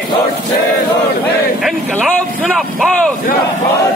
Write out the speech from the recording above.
ইনকলাব জিন্দাবাদ।